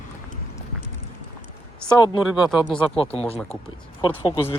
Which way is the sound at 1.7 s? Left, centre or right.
Centre.